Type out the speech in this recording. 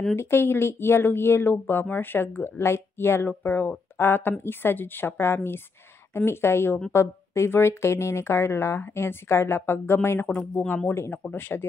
Hindi kay yellow yellow ba, more siya light yellow pero tamisa jud siya, promise. Lami kayo, favorite kayo ni Carla. Ayan si Carla, pag gamay na kuno bunga, muli na kuno siya.